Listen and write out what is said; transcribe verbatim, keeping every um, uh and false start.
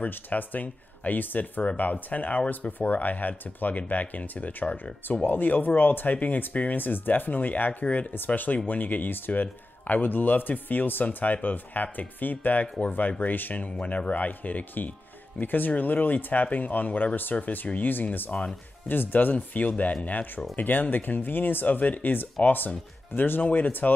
Testing, I used it for about ten hours before I had to plug it back into the charger. So while the overall typing experience is definitely accurate, especially when you get used to it, I would love to feel some type of haptic feedback or vibration whenever I hit a key. Because you're literally tapping on whatever surface you're using this on, it just doesn't feel that natural. Again, the convenience of it is awesome, but there's no way to tell